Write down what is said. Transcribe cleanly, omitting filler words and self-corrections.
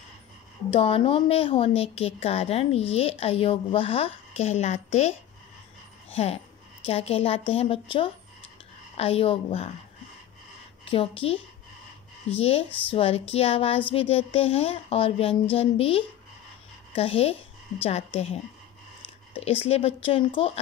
दोनों में होने के कारण ये अयोगवाह कहलाते हैं। क्या कहलाते हैं बच्चों? अयोगवाह, क्योंकि ये स्वर की आवाज़ भी देते हैं और व्यंजन भी कहे जाते हैं, तो इसलिए बच्चों इनको।